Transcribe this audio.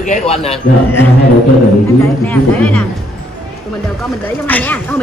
Ghế của anh nè. Rồi, hai đội chơi về vị trí. Nè, để đây nè. Tụi mình đều có mình để trong này nha.